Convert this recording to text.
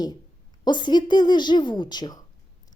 Освітили живучих.